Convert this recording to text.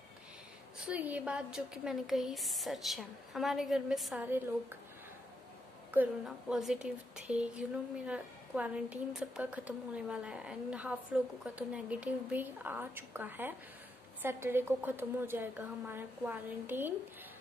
सो ये बात जो कि मैंने कही सच है। हमारे घर में सारे लोग कोरोना पॉजिटिव थे। मेरा क्वारंटीन सबका ख़त्म होने वाला है एंड हाफ लोगों का तो नेगेटिव भी आ चुका है। सैटरडे को ख़त्म हो जाएगा हमारा क्वारंटीन।